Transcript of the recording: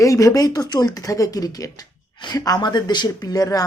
এই ভেবেই তো চলতে থাকে ক্রিকেট। আমাদের দেশের প্লেয়াররা।